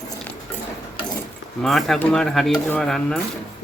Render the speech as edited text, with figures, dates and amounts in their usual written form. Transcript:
মা ঠাকুমার হারিয়ে যাওয়া রান্না।